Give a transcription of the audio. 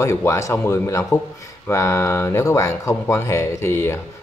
Có hiệu quả sau 10-15 phút. Và nếu các bạn không quan hệ thì.